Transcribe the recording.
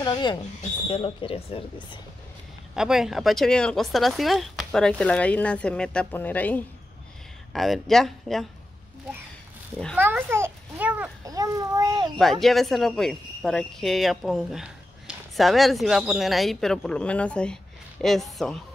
Bien, es que lo quiere hacer, dice. Ah, pues, apache bien el costal así, ¿ve? Para que la gallina se meta a poner ahí. A ver, ya, ya. Ya. Ya. Vamos a, yo me voy. Va, lléveselo, pues, para que ella ponga. Saber si va a poner ahí, pero por lo menos ahí. Eso.